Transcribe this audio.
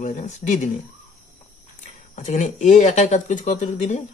Minus D দিনে। আচ্ছা, এখানে এ একাই কাজ করছে কত দিনে?